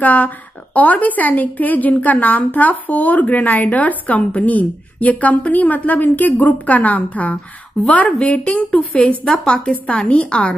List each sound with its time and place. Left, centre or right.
0.0 s a woman's voice: left
9.2 s a woman's voice: centre
9.5 s a woman's voice: left